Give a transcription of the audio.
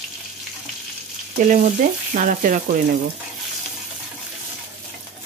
তেলের মধ্যে নাড়াচাড়া করে নেব।